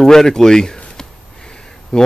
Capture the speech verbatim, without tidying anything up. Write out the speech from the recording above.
Theoretically,